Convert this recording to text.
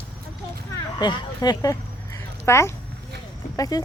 โอเคค่ะ ไป ไปขึ้น